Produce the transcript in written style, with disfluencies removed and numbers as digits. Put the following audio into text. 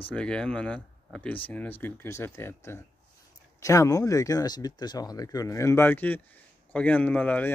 Sizlarga ham mana apelsinimiz gul ko'rsatyapti. Kam u, lekin ana shu bitta shoxida ko'rinadi. Endi balki qolgan nimalari.